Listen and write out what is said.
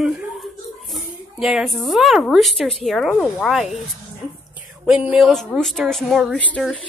Yeah, guys, there's a lot of roosters here. I don't know why. Windmills, roosters, more roosters.